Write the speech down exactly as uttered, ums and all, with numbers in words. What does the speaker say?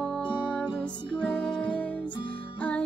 Forest grace. I